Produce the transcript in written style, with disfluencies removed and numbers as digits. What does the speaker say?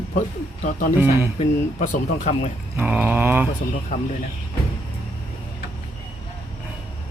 เพราะตอนนี้สั่งเป็นผสมทองคำไง อ๋อ ผสมทองคำด้วยนะ